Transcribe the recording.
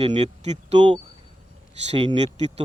যে নেতৃত্ব, সেই নেতৃত্ব।